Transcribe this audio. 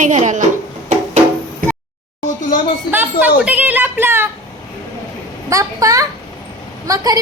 घराला. तुला मस्त. बाप्पा कुठे गेला आपला बाप्पा? मखारी.